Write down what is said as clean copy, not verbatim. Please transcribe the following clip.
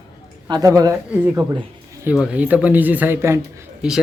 आता बघा हिचे कपडे, हे बघा, इथं पण हिचीच आहे पॅन्ट ही.